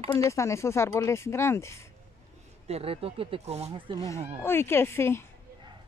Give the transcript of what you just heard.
¿Dónde están esos árboles grandes? Te reto a que te comas este mojojojo. Uy, que sí.